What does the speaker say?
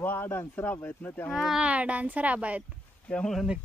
वा, डान्सर आबा आहेत ना त्यामुळे. हा, डान्सर आबा आहेत. त्यामुळे.